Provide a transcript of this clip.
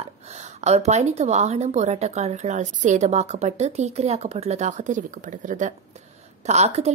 அவர் பயணித்த வாகனம் போராட்டக்காரர்களால் சேதமாக்கப்பட்டு தீக்கிரையாக்கப்பட்டுள்ளதாக தெரிவிக்கப்படுகிறது. தாக்குதல்.